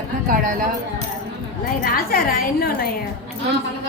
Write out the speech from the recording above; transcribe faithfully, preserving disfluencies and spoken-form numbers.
కాడాల. రాసారా? ఎన్ని ఉన్నాయా?